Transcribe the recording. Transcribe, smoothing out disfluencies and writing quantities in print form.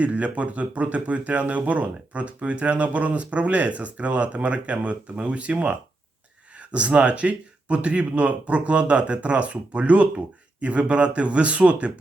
Для протиповітряної оборони. Протиповітряна оборона справляється з крилатими ракетами усіма. Значить, потрібно прокладати трасу польоту і вибирати висоти.